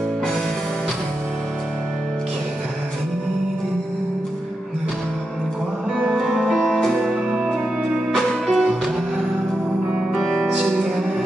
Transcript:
기다리는 내 맘과 돌아오지.